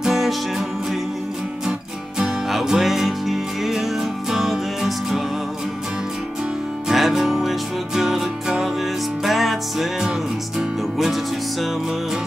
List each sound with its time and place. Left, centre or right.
0.0 s music: centre
2.1 s music: centre
6.9 s music: centre